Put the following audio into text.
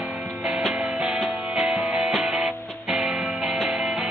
(no speech)